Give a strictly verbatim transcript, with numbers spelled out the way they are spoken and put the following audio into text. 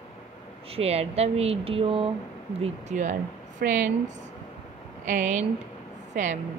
Share the video with your friends and family.